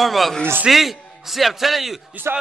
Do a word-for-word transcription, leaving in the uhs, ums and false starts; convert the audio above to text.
Arm up. You see? See, I'm telling you. You saw.